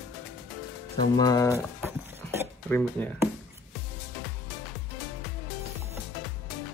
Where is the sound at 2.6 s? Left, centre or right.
Centre.